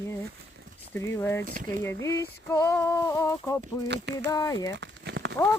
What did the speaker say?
Стрілецьке є військо окопи кидає.